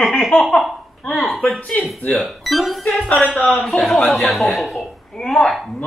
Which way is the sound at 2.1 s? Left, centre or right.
Centre.